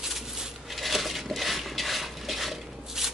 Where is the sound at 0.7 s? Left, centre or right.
Centre.